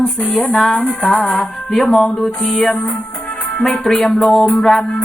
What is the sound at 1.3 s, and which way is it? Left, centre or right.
Female singing, centre.